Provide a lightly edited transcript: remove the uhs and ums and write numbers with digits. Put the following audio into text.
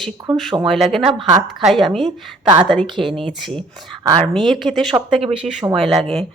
বেশিক্ষণ সময় লাগে না, ভাত খাই আমি তাড়াতাড়ি খেয়ে নিয়েছি। আর মেয়ের খেতে সবথেকে বেশি সময় লাগে।